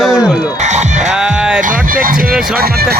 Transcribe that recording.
করলো। North shot মারতে।